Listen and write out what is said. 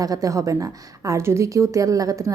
লাগাতে হবে না। আর যদি কেউ তেল লাগাতে না